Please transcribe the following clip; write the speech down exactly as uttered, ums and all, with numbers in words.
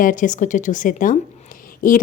తయారు చేసుకోవచ్చో చూసేద్దాం. ఈ.